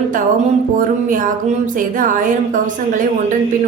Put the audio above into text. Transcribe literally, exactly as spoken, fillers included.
தவமும் போரும் யாகமும் செய்து ஆயிரம் கவசங்களை ஒன்றன் பின்.